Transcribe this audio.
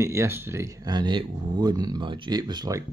Yesterday, and it wouldn't budge. It was like